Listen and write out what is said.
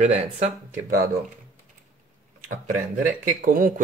Precedenza che vado a prendere, che comunque.